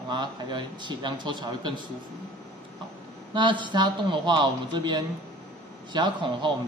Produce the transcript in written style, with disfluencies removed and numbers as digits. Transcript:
让它排掉一点气，这样抽起来会更舒服。好，那其他洞的话，我们这边其他孔的话，我们。